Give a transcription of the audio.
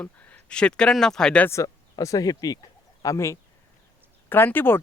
शेतकऱ्यांना फायद्याचं असं हे पीक आम्ही क्रांती.